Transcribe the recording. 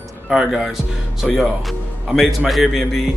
All right, guys. So y'all, I made it to my Airbnb.